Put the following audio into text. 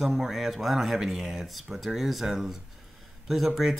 Some more ads. Well, I don't have any ads, but there is a please upgrade.